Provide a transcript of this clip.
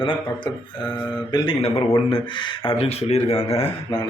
பக்கத்து building number 1 அப்படின்னு சொல்லியிருக்காங்க. நான்.